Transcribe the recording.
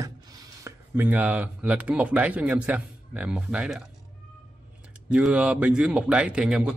Mình lật cái mộc đáy cho anh em xem. Này, mộc đáy đấy ạ. Như bên dưới mộc đáy thì anh em có.